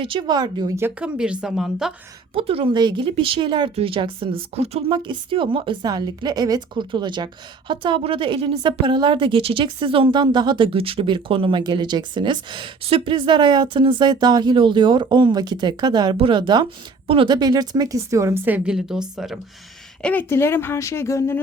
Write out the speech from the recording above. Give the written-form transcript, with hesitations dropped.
Var diyor. Yakın bir zamanda bu durumla ilgili bir şeyler duyacaksınız. Kurtulmak istiyor mu özellikle? Evet, kurtulacak. Hatta burada elinize paralar da geçecek. Siz ondan daha da güçlü bir konuma geleceksiniz. Sürprizler hayatınıza dahil oluyor 10 vakite kadar burada. Bunu da belirtmek istiyorum sevgili dostlarım. Evet, dilerim her şey gönlünüzce.